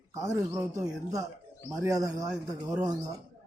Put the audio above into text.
కాంగ్రెస్ ప్రభుత్వం ఎంత మర్యాదగా, ఎంత గౌరవంగా.